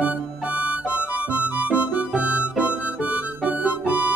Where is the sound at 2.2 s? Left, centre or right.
Right.